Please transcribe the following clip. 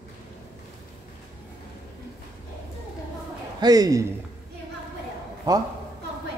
嘿，可以换位啊？啊？换位。